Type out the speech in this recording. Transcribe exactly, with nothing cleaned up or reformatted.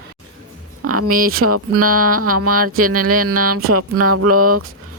আমি স্বপ্না, আমার চ্যানেলের নাম স্বপ্না ব্লগস।